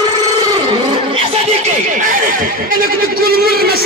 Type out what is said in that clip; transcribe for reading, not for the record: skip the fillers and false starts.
يا صديقي، أنا كنت كل مرة.